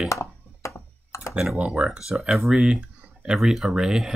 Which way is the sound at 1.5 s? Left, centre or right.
Right.